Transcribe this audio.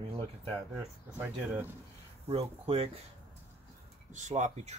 I mean, look at that. There, if I did a real quick sloppy